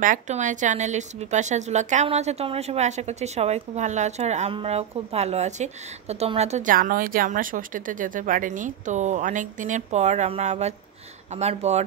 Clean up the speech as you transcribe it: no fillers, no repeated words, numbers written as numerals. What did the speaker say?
Back to my channel, it's Bipasha Zula. কেমন আছে তোমরা সবাই? আশা করছি সবাই খুব ভালো আছো আর আমরাও খুব ভালো আছি। তো তোমরা তো জানোই যে আমরা ষষ্ঠীতে যেতে পারিনি। তো অনেক দিনের পর আমরা আবার আমার বর